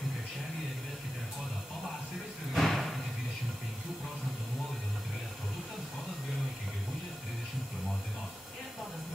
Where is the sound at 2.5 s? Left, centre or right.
Centre.